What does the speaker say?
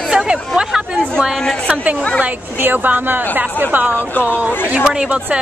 So, okay, what happens when something like the Obama basketball goal, you weren't able to